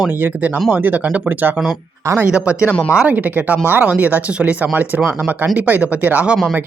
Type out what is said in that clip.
ஒன்று இருக்குது, நம்ம வந்து இதை கண்டுபிடிச்சாகணும். ஆனால் இதை பற்றி நம்ம மாறன் கிட்ட கேட்டால் மாறன் வந்து ஏதாச்சும் சொல்லி சமாளிச்சிருவான். நம்ம கண்டிப்பாக இதை பற்றி ராகவ மாமா.